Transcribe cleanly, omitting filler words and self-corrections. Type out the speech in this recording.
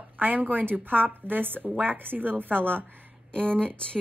I am going to pop this waxy little fella into